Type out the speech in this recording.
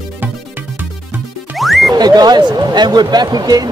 Hey guys, and we're back again.